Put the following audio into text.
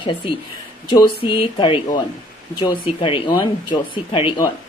Siya si Josie Carrion. Josie Carrion, Josie Carrion.